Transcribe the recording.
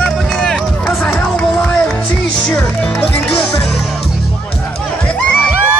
That's a hell of a lion t-shirt. Looking good, baby.